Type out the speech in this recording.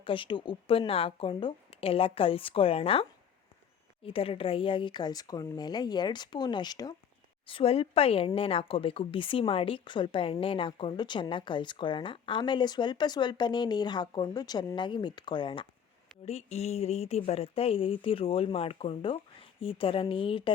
ಸಾಕಷ್ಟು ಉಪ್ಪನ್ನು ಹಾಕ್ಕೊಂಡು ಎಲ್ಲ ಕಲಿಸ್ಕೊಳ್ಳೋಣ. ಈ ಥರ ಡ್ರೈ ಆಗಿ ಕಲಿಸ್ಕೊಂಡ್ಮೇಲೆ 2 ಸ್ಪೂನಷ್ಟು ಸ್ವಲ್ಪ ಎಣ್ಣೆನ ಹಾಕ್ಕೋಬೇಕು. ಬಿಸಿ ಮಾಡಿ ಸ್ವಲ್ಪ ಎಣ್ಣೆನ ಹಾಕ್ಕೊಂಡು ಚೆನ್ನಾಗಿ ಕಲಿಸ್ಕೊಳ್ಳೋಣ. ಆಮೇಲೆ ಸ್ವಲ್ಪ ಸ್ವಲ್ಪನೇ ನೀರು ಹಾಕ್ಕೊಂಡು ಚೆನ್ನಾಗಿ ಮಿತ್ಕೊಳ್ಳೋಣ. ನೋಡಿ, ಈ ರೀತಿ ಬರುತ್ತೆ. ಈ ರೀತಿ ರೋಲ್ ಮಾಡಿಕೊಂಡು ಈ ಥರ ನೀಟಾಗಿ.